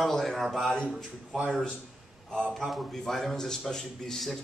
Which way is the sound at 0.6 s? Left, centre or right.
Centre.